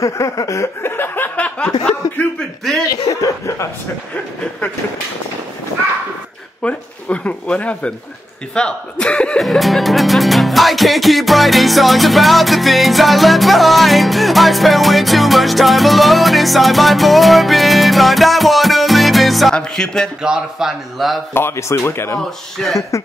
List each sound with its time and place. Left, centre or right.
0.0 s speech: left
0.8 s a sound: left
1.9 s speech: centre
2.9 s speech: left
6.6 s speech: centre
9.4 s speech: centre
20.2 s speech: centre
21.3 s speech: left
22.8 s speech: left